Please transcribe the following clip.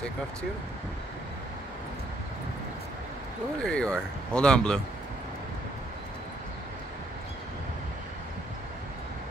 Take off too? Oh, there you are. Hold on, Blue.